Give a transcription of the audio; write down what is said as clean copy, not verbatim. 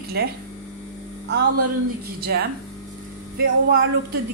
Ağlarını dikeceğim ve overlock'ta.